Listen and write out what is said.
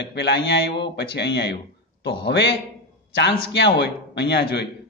પેલા અહીંયા આવ્યો, પછી અહીંયા આવ્યો. તો હવે ચાન્સ ક્યાં હોય? અહીંયા જ હોય.